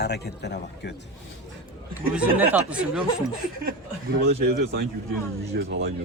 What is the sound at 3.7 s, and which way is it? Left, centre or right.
A man's voice, right.